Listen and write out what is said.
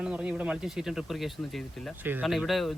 എന്ന് പറഞ്ഞാൽ ഇവിടെ മൾച്ചിങ് ഷീറ്റും ഡ്രിപ്പ് ഇറിഗേഷൻ ഒന്നും ചെയ്തിട്ടില്ല. കാരണം ഇവിടെ.